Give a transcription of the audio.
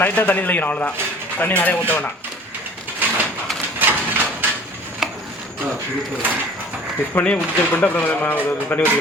லைட்டாக தண்ணி தெளிக்கணும், அவ்வளோதான். தண்ணி நிறைய ஊற்ற வேணாம். மிக்ஸ் பண்ணி உப்பு செக் பண்ணிட்டு அப்புறம் தண்ணி ஊற்றிக்கலாம்.